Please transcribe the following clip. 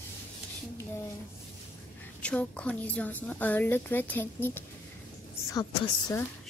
Şimdi çok konizyonsuz ağırlık ve teknik sapası.